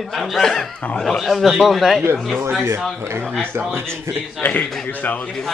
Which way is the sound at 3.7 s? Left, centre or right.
Right.